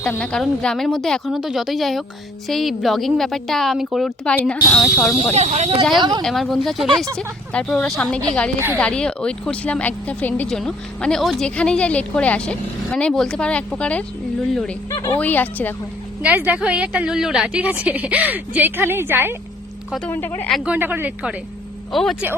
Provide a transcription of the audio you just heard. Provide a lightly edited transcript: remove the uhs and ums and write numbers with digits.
না, কারণ গ্রামের মধ্যে এখনও তো যতই যাই হোক সেই ব্লগিং ব্যাপারটা আমি করে উঠতে পারি না, আমার শরম করে। তো যাই হোক, আমার বন্ধুরা চলে এসছে, তারপর ওরা সামনে গিয়ে গাড়ি রেখে দাঁড়িয়ে ওয়েট করছিলাম একটা ফ্রেন্ডের জন্য। মানে ও যেখানেই যায় লেট করে আসে, মানে বলতে পারো এক প্রকারের লুল্লুড়ে। ওই আসছে দেখো গাইজ, দেখো এই একটা লুল্লুড়া, ঠিক আছে, যেখানেই যায় কত ঘন্টা করে, 1 ঘন্টা করে লেট করে। ও হচ্ছে।